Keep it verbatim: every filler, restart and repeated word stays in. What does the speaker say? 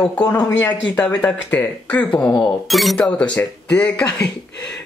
お好み焼き食べたくて、クーポンをプリントアウトして、でかい。